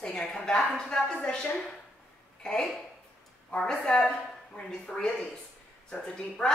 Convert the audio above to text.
So you're going to come back into that position, okay? Arm is up. We're going to do 3 of these. So it's a deep breath.